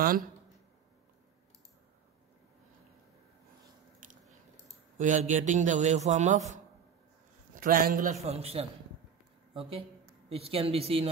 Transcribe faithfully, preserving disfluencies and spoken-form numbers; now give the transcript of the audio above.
On, we are getting the waveform of triangular function, okay, which can be seen.